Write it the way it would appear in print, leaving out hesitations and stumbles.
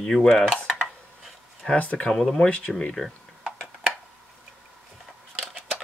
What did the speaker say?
US has to come with a moisture meter.